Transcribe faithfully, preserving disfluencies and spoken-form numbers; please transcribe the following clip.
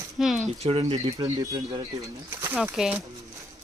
ఇది చూడండి, different different variety ఉన్నాయి. ఓకే.